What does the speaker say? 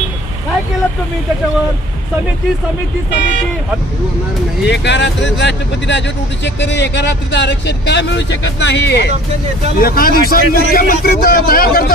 काय केलं तुम्ही त्याच्यावर? समिती, समिती, समिती. एका रात्रीत राष्ट्रपती राजवट उठू शकते, एका रात्रीत आरक्षण का मिळू शकत नाही? एका दिवसात मुख्यमंत्री तयार करतात.